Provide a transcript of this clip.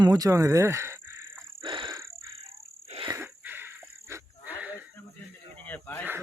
மூச்சு வாங்குது.